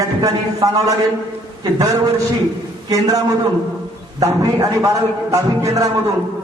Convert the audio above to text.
या ठिकाणी सांगावं लागेल की दरवर्षी केंद्रामधून 10वी आणि 12वी, 10वी केंद्रामधून.